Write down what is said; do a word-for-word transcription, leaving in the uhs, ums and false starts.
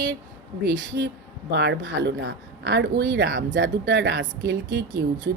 বেশি বার ভালো না। আর ওই রামজাদুটা রাস্কেলকে কেউ যদি।